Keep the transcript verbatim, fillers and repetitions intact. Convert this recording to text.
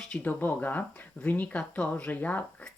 Do Boga wynika to, że ja chcę.